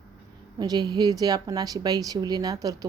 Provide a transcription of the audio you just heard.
म्हणजे हे जे आपण अशी बाई शिवली ना तर तो.